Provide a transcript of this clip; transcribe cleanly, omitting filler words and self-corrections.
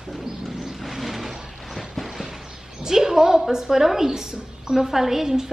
De roupas foram isso. Como eu falei, a gente